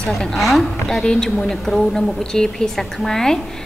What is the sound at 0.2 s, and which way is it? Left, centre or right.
A woman's voice, centre.